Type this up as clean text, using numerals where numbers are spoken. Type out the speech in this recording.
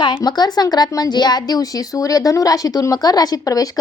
काय? मकर संक्रांत म्हणजे या दिवशी सूर्य धनु राशीतून मकर राशीत प्रवेश.